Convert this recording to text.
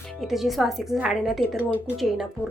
इथं जे स्वास्तिकचं झाड आहे ना, ते तर ओळखूच येईना पूर्ण.